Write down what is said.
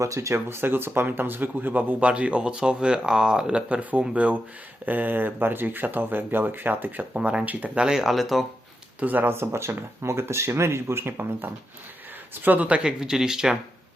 Zobaczycie, bo z tego, co pamiętam, zwykły chyba był bardziej owocowy, a Le Parfum był bardziej kwiatowy, jak białe kwiaty, kwiat pomarańczy i tak dalej, ale to zaraz zobaczymy. Mogę też się mylić, bo już nie pamiętam. Z przodu, tak jak widzieliście,